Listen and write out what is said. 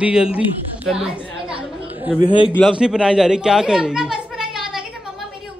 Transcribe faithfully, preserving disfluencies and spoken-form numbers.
जल्दी चलो। अभी है ग्लव्स नहीं पहनाए जा रहे, क्या करेगी? बचपना याद आ गया जब मम्मा मेरी।